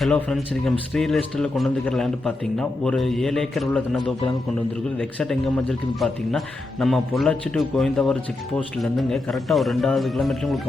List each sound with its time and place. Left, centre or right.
0.0 s a man's voice: centre